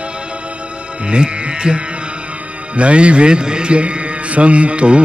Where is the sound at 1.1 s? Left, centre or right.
Right.